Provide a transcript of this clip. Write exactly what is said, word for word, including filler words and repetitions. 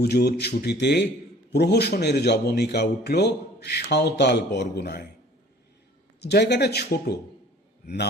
পুজোর ছুটিতে প্রহসনের যবনিকা উঠল সাঁওতাল পরগনায়। জায়গাটা ছোট না।